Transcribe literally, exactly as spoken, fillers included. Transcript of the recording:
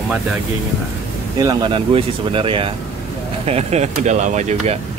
Sama daging. Nah, ini langganan gue sih sebenarnya. Udah lama juga.